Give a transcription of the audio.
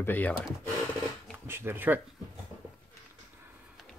A bit of yellow. Should do the trick.